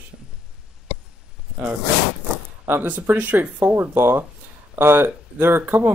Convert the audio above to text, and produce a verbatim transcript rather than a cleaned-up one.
Okay. Um, this is a pretty straightforward law. Uh, there are a couple